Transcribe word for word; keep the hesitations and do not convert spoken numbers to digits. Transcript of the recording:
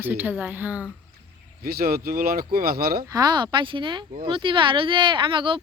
উঠে যায়। হ্যাঁ। বিষয় তুই বলে অনেক কই মাছ মারো? হ্যাঁ, পাইছি না প্রতিবার। ওই যে আমাকে।